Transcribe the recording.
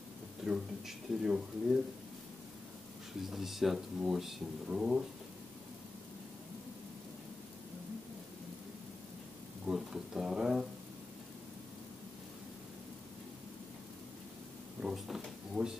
От 3 до 4 лет, 68 рост, год полтора, рост 8.